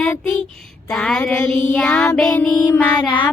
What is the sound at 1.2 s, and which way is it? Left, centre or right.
Child singing, left.